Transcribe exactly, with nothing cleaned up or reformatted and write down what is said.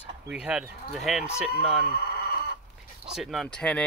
We had the hen sitting on sitting on ten.